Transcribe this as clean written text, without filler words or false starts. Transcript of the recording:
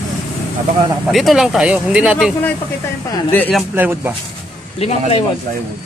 Ah, baka nakapadlock. Dito lang tayo, hindi natin. Huwag mo na ipakita yung pangalan. Hindi, ilang plywood ba? Limang plywood. Plywood.